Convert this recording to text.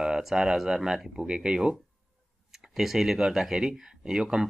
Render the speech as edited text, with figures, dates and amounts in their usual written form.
4000 माथि पुगेकै हो। त्यसैले गर्दाखेरि यो।